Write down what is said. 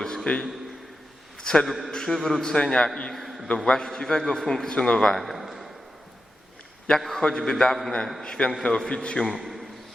Polskiej w celu przywrócenia ich do właściwego funkcjonowania, jak choćby dawne Święte Oficjum.